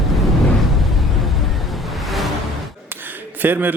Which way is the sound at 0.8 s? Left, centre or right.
Centre.